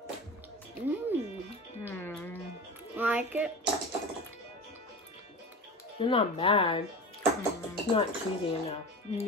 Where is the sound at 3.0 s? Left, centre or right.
Centre.